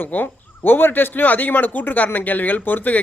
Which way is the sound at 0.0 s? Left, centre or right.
Left.